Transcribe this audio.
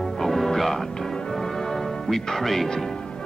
O God, we pray thee.